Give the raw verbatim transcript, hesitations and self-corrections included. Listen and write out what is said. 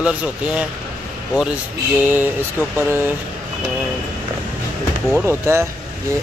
Colours होते हैं और इस, ये इसके ऊपर बोर्ड होता है। ये।